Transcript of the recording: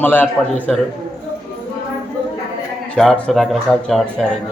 బొమ్మలు ఏర్పాటు చేశారు. చాట్స్, రకరకాల చాట్స్ అరేంజ్.